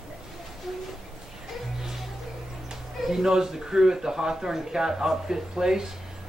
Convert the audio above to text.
He knows the crew at the Hawthorne Cat Outfit place.